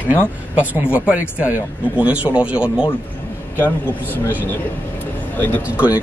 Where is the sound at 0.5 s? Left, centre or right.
Centre.